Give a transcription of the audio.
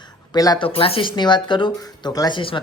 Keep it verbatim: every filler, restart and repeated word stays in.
પહેલાં તો ક્લાસીસની વાત કરું તો ક્લાસીસમાં.